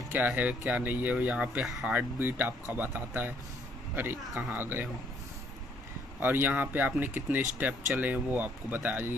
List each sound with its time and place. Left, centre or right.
0.1 s speech: centre
1.6 s speech: centre
1.9 s a man's voice: right
6.1 s speech: right